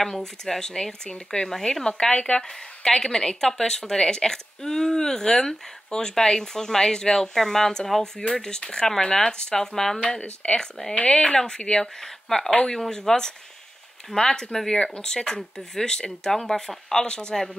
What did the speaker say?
Movie 2019. Daar kun je maar helemaal kijken. Kijk hem in etappes, want er is echt uren. Volgens mij is het wel per maand een half uur. Dus ga maar na, het is 12 maanden. Dus echt een heel lang video. Maar oh jongens, wat maakt het me weer ontzettend bewust en dankbaar van alles wat we hebben.